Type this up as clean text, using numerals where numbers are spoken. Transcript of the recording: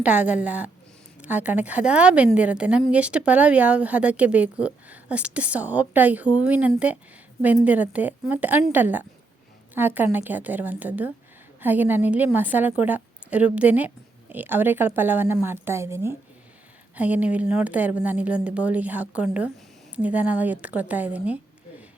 ಆಗಲ್ಲ. ಆ ಕಾರಣಕ್ಕೆ ಹದ ಬೆಂದಿರುತ್ತೆ. ನಮ್ಗೆ ಎಷ್ಟು ಪಲಾವ್ ಯಾವ ಹದಕ್ಕೆ ಬೇಕು ಅಷ್ಟು ಸಾಫ್ಟಾಗಿ ಹೂವಿನಂತೆ ಬೆಂದಿರುತ್ತೆ ಮತ್ತು ಅಂಟಲ್ಲ. ಆ ಕಾರಣಕ್ಕೆ ಹೇಳ್ತಾ ಇರುವಂಥದ್ದು. ಹಾಗೆ ನಾನಿಲ್ಲಿ ಮಸಾಲೆ ಕೂಡ ರುಬ್ಬದೇನೆ ಅವರೆಕಾಳು ಪಲಾವನ್ನು ಮಾಡ್ತಾಯಿದ್ದೀನಿ. ಹಾಗೆ ನೀವು ಇಲ್ಲಿ ನೋಡ್ತಾ ಇರ್ಬೋದು, ನಾನು ಇಲ್ಲೊಂದು ಬೌಲಿಗೆ ಹಾಕ್ಕೊಂಡು ನಿಧಾನವಾಗಿ ಎತ್ಕೊಳ್ತಾ ಇದ್ದೀನಿ.